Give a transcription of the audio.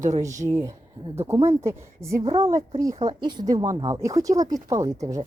Дорожі документи зібрала, як приїхала, і сюди в мангал. І хотіла підпалити вже.